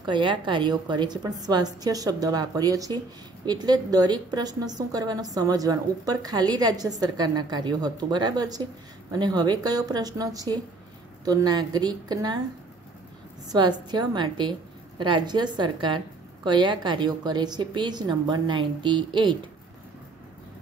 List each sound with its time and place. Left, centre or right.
0.0 s a woman's voice: centre
13.5 s a woman's voice: centre